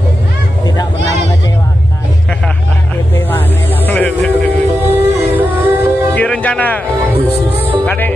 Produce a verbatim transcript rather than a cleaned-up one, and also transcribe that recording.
Tidak pernah mengecewakan. D P mana? Iki rencana kate.